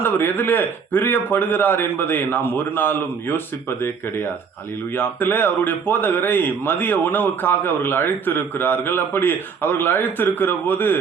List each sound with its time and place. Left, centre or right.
0.0 s speech: left